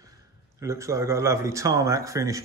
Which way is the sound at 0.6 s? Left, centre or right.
Centre.